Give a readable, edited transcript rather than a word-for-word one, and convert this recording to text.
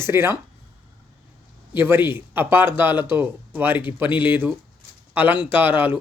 శ్రీరామ్. ఎవరి అపార్థాలతో వారికి పని లేదు, అలంకారాలు.